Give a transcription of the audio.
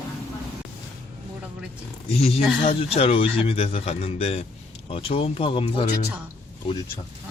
뭐라 그랬지? 임신 4주차로 의심이 돼서 갔는데 초음파 검사를 5주차. 5주차.